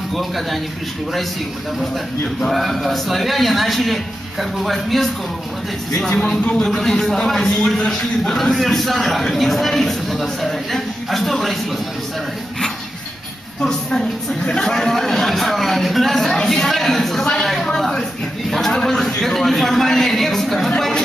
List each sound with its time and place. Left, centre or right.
0.1 s speech: centre
2.5 s speech: centre
5.9 s speech: centre
13.6 s a woman's voice: centre
17.6 s a sound: centre